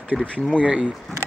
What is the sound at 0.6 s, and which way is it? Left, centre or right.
Speech, right.